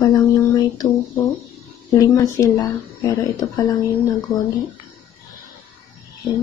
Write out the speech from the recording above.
Pa lang yung may tubo. Lima sila, pero ito pa lang yung nagwagi. Yan.